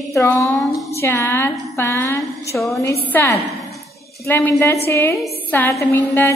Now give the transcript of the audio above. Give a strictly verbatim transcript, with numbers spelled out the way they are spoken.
ત્રણ, ચાર, પાંચ, છ ને સાત. કેટલા મીંડા છે? સાત મીંડા.